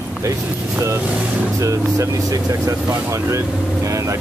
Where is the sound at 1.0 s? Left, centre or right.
Right.